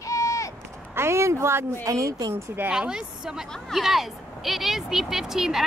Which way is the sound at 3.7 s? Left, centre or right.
Centre.